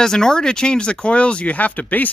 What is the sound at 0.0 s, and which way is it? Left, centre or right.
Speech, centre.